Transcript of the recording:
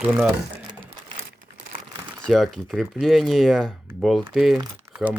У нас всякі кріплення, болти, хомути.